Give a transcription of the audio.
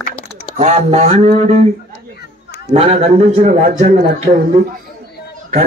ఆ మహనీయుడి మనకు అందించిన రాజ్యాంగం అట్లే ఉంది.